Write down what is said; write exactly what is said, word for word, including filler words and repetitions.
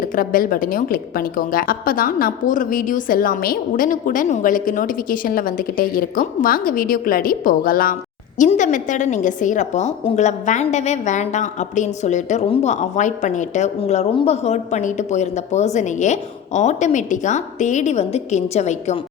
இருக்கிற பெல் பட்டனையும் கிளிக் பண்ணிக்கோங்க. அப்போ தான் நான் போடுற வீடியோஸ் எல்லாமே உடனுக்குடன் உங்களுக்கு நோட்டிஃபிகேஷனில் வந்துக்கிட்டே இருக்கும். வாங்க வீடியோக்குள்ளாடி போகலாம். இந்த மெத்தடை நீங்கள் செய்கிறப்போ உங்களை வேண்டவே வேண்டாம் அப்படின்னு சொல்லிட்டு ரொம்ப அவாய்ட் பண்ணிவிட்டு உங்களை ரொம்ப ஹர்ட் பண்ணிட்டு போயிருந்த பர்சனையே ஆட்டோமேட்டிக்காக தேடி வந்து கெஞ்ச வைக்கும்.